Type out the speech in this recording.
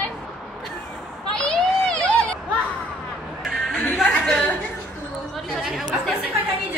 Faiz! Sorry, sorry. Aku rasa kau nyanyi je.